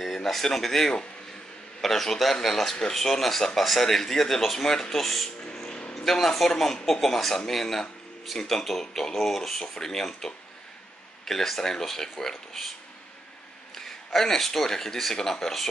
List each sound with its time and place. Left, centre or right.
0.0 s a man's voice: centre
5.4 s music: left
6.0 s speech: centre
13.7 s speech: centre